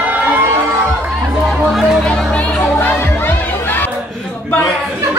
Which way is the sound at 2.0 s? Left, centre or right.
Centre.